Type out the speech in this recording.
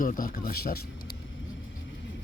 Arkadaşlar.